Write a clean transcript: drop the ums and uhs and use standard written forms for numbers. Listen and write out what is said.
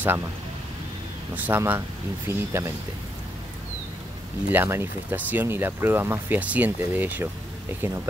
Ama, nos ama infinitamente. Y la manifestación y la prueba más fehaciente de ello es que nos